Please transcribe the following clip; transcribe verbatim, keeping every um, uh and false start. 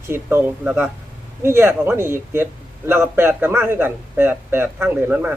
ขีดตรงแล้วก็มีแยกออกมานี่อีกเจ็ดแล้วก็แปดกันมาให้กันแปดแปดทางเดินนั้นมา